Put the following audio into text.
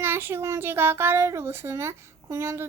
날 시궁쥐가 까르르 웃으면 공연도.